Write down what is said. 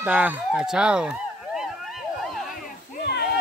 Está cachado.